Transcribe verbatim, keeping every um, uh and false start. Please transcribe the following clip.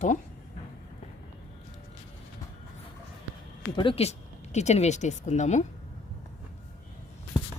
ఇప్పుడు kitchen waste వేసుకుందాము.